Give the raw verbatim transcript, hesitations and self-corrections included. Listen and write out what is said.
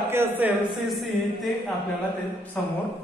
वाक्य असतं L C C, ते आपल्याला ते समोर.